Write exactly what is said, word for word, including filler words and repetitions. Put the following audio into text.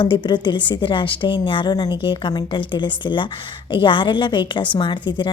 ಒಂದಿಬ್ಬರು ತಿಳಿಸಿದ್ದೀರಾ ಅಷ್ಟೇ, ಇನ್ಯಾರೂ ನನಗೆ ಕಮೆಂಟಲ್ಲಿ ತಿಳಿಸ್ಲಿಲ್ಲ. ಯಾರೆಲ್ಲ ವೆಯ್ಟ್ ಲಾಸ್ ಮಾಡ್ತಿದ್ದೀರಾ.